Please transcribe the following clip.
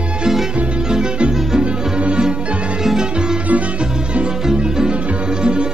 (no speech)